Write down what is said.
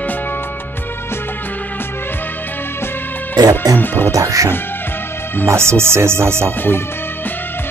LM Production, Masuse Zazahui.